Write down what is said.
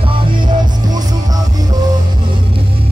E expulsa o capiroto.